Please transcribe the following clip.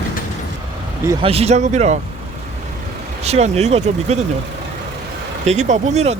이 한시 작업이라 시간 여유가 좀 있거든요. 대기 바쁘면은.